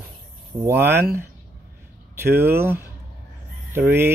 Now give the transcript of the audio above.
1, 2, 3.